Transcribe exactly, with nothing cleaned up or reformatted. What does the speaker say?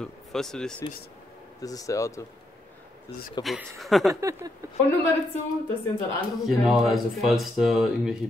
Falls du das siehst, das ist der Auto. Das ist kaputt. Und Nummer dazu, dass sie uns auch anrufen können. Genau, also falls da irgendwelche